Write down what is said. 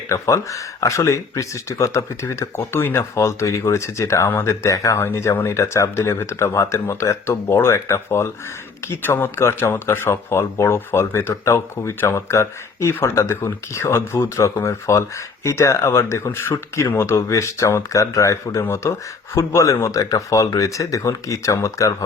একটা ফল। আসলে সৃষ্টিকর্তা পৃথিবীতে কতই না ফল তৈরি করেছে যেটা আমাদের দেখা হয়নি। যেমন এটা চাপ দিলে ভেতরটা ভাতের মতো, এত বড় একটা ফল। কি চমৎকার চমৎকার সব ফল, বড় ফল, ভেতরটাও খুবই চমৎকার। এই ফলটা দেখুন কি অদ্ভুত রকমের ফল। এটা আবার দেখুন শুটকির মতো, বেশ চমৎকার, ড্রাই ফ্রুটের মতো, ফুটবলের মতো একটা ফল রয়েছে। দেখুন কি চমৎকার।